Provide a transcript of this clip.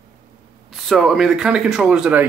So, I mean, the kind of controllers that I